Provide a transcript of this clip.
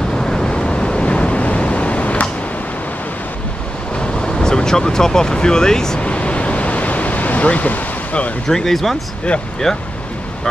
So we chop the top off a few of these and drink them. Oh, yeah. We drink these ones? Yeah. Yeah?